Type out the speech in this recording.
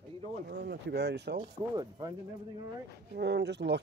How you doing? Not too bad yourself. Good. Finding everything all right? I'm just looking.